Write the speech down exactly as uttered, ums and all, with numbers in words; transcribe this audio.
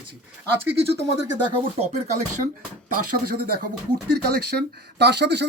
আজকে কিছু তোমাদেরকে দেখাবো টপের কালেকশন, তার সাথে সাথে দেখাবো কুর্তির কালেকশন, তার সাথে সাথে।